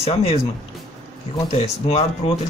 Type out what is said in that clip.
Ser a mesma. O que acontece? De um lado para o outro ele